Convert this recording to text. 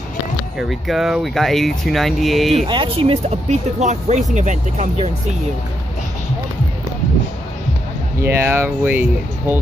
Here we go. We got 82.98. Dude, I actually missed a Beat the Clock racing event to come here and see you. Yeah, wait. Hold.